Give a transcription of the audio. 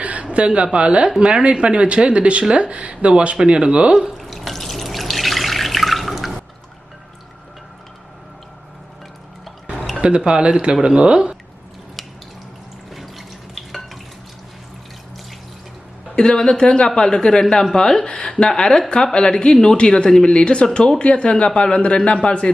தேங்காய் பாலை மேரினேட் பண்ணி வச்ச இந்த டிஷ்ஷில் இதை வாஷ் பண்ணி எடுங்கோ. இப்போ இந்த பாலை இதுக்குள்ள விடுங்கோ. இதில் வந்து தேங்காய் பால் இருக்குது, ரெண்டாம் பால். நான் அரை கப் இல்லாட்டிக்கு 125 milli litre. So டோட்டலியாக தேங்காய் பால் வந்து ரெண்டாம் பால்.